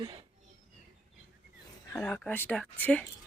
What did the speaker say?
আর আকাশ ডাকছে।